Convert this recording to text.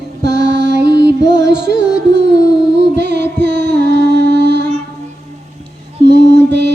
পাইব শুধু ব্যথা। মোদের।